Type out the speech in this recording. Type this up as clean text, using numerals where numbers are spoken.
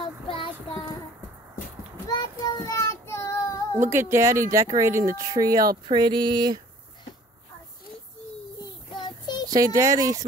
Look at Daddy decorating the tree all pretty. Say, Daddy,